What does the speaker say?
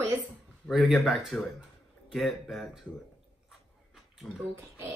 We're gonna get back to it. Get back to it. Okay.